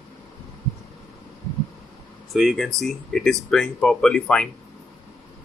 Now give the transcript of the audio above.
So you can see it is playing properly fine.